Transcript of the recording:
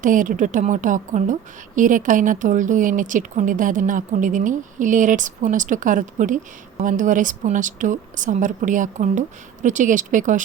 2 tomato ಹಾಕ್ಕೊಂಡು ಹೀರೆಕಾಯಿನ ತೊಳೆದು ಏನು ಹೆಚ್ಚಿಟ್ಕೊಂಡಿದ್ದೆ ಅದನ್ನು ಹಾಕ್ಕೊಂಡಿದ್ದೀನಿ. ಇಲ್ಲಿ 2 ಸ್ಪೂನಷ್ಟು ಖಾರದ ಪುಡಿ, 1.5 ಸ್ಪೂನಷ್ಟು ಸಾಂಬಾರು ಪುಡಿ ಹಾಕ್ಕೊಂಡು ರುಚಿಗೆ ಎಷ್ಟು ಬೇಕೋ ಅಷ್ಟು.